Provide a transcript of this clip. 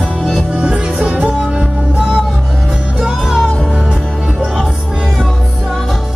Видел мама, да, он смеется.